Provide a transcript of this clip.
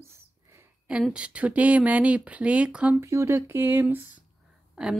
And today many play computer games. I'm